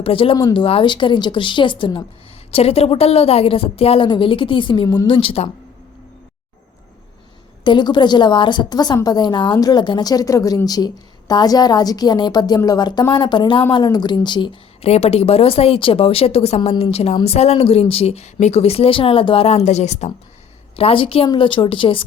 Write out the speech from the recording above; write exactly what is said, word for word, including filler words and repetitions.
ప్రజల ముందు ఆవిష్కరించే కృషి చేస్తున్నాం. చరిత్ర పుటల్లో దాగిన సత్యాలను వెలికితీసి మీ ముందుంచుతాం. తెలుగు ప్రజల వారసత్వ సంపదైన ఆంధ్రుల ఘనచరిత్ర గురించి, తాజా రాజకీయ నేపథ్యంలో వర్తమాన పరిణామాలను గురించి, రేపటికి భరోసా ఇచ్చే భవిష్యత్తుకు సంబంధించిన అంశాలను గురించి మీకు విశ్లేషణల ద్వారా అందజేస్తాం. రాజకీయంలో చోటు చేసుకు.